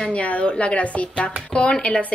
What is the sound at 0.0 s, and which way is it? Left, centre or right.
A woman's voice, left.